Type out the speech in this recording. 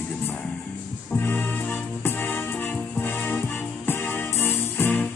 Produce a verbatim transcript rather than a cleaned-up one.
Goodbye.